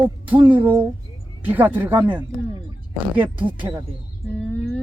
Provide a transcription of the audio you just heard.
분으로 비가 들어가면 그게 부패가 돼요.